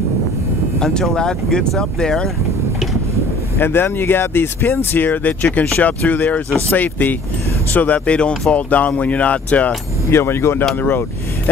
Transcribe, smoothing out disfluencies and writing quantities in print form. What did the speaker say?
Until that gets up there. And then you got these pins here that you can shove through there as a safety so that they don't fall down when you're not, when you're going down the road.